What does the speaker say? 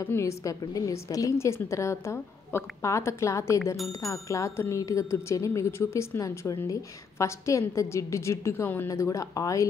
News paper ఉంటే news paper. Clean చేసిన తర్వాత ఒక పాత క్లాత్ ఏదైనా ఉంటుంది, ఆ క్లాత్ నీట్గా తుడిచేయండి. మీకు చూపిస్తున్నాను చూడండి. ఫస్ట్ ఎంత జిడ్డు జిడ్డుగా ఉన్నది కూడా ఆయిల్.